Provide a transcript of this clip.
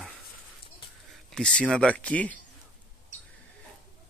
Piscina daqui.